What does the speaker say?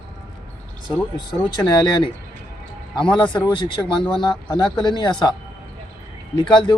सर्वोच्च न्यायालयाने आम्हाला सर्व शिक्षक बांधवांना अनाकलनीय असा निकाल देऊन.